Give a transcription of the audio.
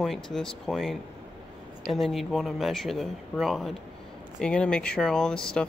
Point to this point, and then you'd want to measure the rod. You're going to make sure all this stuff